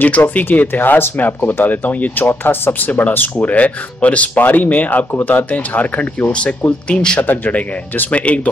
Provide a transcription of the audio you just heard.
trophy के इतिहास में आपको बता देता हूं ये चौथा सबसे बड़ा स्कोर है और इस पारी में आपको बताते हैं झारखंड की ओर से कुल 3 शतक जड़े गए हैं, जिसमें एक